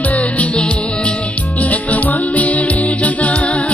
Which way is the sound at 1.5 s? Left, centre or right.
Left.